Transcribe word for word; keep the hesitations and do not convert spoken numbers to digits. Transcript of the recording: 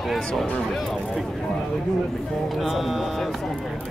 The Salt River.